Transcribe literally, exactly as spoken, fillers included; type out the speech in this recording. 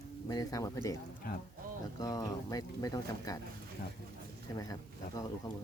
ไม่ได้สร้างมาเพื่อเด็ก ครับ แล้วก็ไม่ไม่ต้องจำกัด ครับ ใช่ไหมครับ แล้วก็รู้ข้อมูล